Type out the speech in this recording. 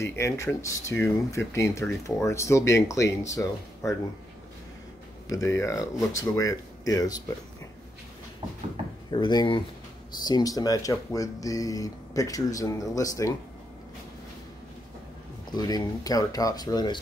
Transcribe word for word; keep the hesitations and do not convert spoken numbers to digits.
The entrance to fifteen thirty-four. It's still being cleaned, so pardon for the uh, looks of the way it is, but everything seems to match up with the pictures and the listing, including countertops, really nice.